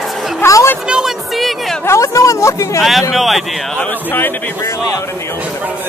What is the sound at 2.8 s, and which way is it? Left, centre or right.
Speech, centre.